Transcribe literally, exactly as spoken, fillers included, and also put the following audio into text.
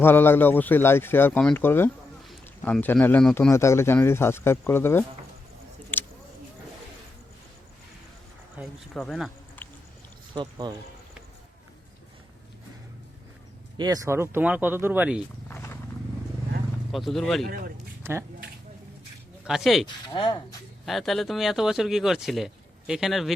ভালো লাগলে অবশ্যই like, share, comment করবে। আর চ্যানেলে নতুন হয়ে থাকলে চ্যানেলটি সাবস্ক্রাইব করে দেবে। ফাইভ জি পাবে না, সব পাবে। এ স্বরূপ, তোমার কত দূর বাড়ি? কত দূর বাড়ি? হ্যাঁ, কাছেই। হ্যাঁ, তাহলে তুমি এত বছর কি করছিলে এখানের?